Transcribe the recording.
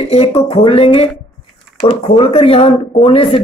एक को खोल लेंगे और खोलकर यहाँ कोने से।